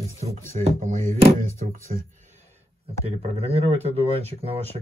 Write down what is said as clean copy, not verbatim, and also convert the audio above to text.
Инструкции, по моей видеоинструкции, перепрограммировать одуванчик на вашей.